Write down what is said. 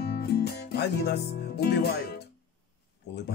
Они нас убивают. Улыбаются.